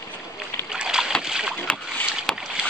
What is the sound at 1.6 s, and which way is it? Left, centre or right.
Rowboat, centre.